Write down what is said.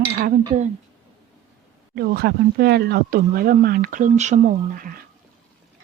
นะคะเพื่อนๆ ดูค่ะเพื่อนๆ เราตุ๋นไว้ประมาณครึ่งชั่วโมงนะคะ